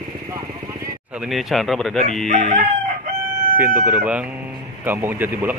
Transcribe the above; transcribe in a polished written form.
Saat ini Chandra berada di pintu gerbang Kampung Jatibulak.